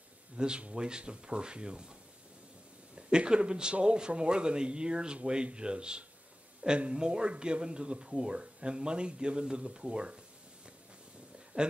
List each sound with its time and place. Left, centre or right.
0.4 s speech: right
3.0 s speech: right
11.5 s speech: right